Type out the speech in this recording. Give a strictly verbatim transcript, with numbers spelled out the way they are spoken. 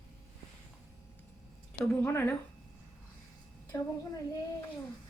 โชว์พุงเขาหน่อยเร็ว โชว์พุงเขาหน่อยเร็ว